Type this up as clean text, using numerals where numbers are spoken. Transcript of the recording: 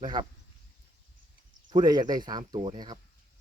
นะครับ ผู้ใดอยากได้สามตัวเนี่ยครับ